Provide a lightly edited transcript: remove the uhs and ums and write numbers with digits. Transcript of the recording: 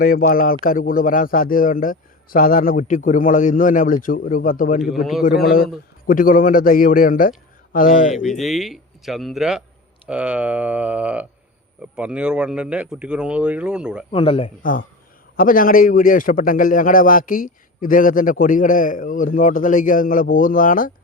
പറയുമ്പോൾ ആൾക്കാർ കൂടുതൽ വരാൻ സാധ്യതയുണ്ട്. സാധാരണ കുറ്റി കുരുമുളക് ഇന്ന് തന്നെ വിളിച്ചു, ഒരു 10-15 കുറ്റിക്കുരുമുളകിന്റെ തൈ ഇവിടെയുണ്ട്. അത് വിജയ്, ചന്ദ്ര, പന്നിയൂർ വണ്ടിന്റെ കുറ്റിക്കുരുമുളക് തൈകളും ഉണ്ട് ഇവിടെ. ഉണ്ടല്ലേ? ആ, അപ്പോൾ ഞങ്ങളുടെ ഈ വീഡിയോ ഇഷ്ടപ്പെട്ടെങ്കിൽ ഞങ്ങളുടെ ബാക്കി ഇദ്ദേഹത്തിന്റെ കൊടിയുടെ ഒരു നോട്ടത്തിലേക്ക് ഞങ്ങൾ പോകുന്നതാണ്.